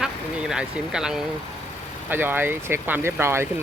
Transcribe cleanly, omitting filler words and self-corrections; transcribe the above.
ครับมีหลายชิ้นกำลัง ทยอยเช็คความเรียบร้อยขึ้นมา